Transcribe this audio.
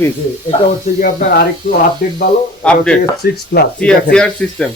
এটা হচ্ছে কি আপনার আরেকটু আপডেট ভালো। Update। S6 plus. CR system.